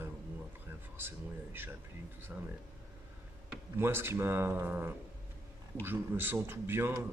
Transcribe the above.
Bon, après, forcément, il y a les Chaplin, tout ça, mais moi, ce qui m'a. Où je me sens tout bien,